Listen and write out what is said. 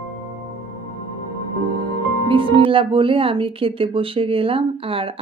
বিসমিল্লাহ বলে আমি খেতে বসে গেলাম। আর